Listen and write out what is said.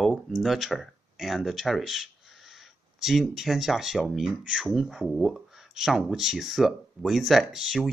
Nurture and cherish. 今天下小民穷苦，尚无起色，唯在修。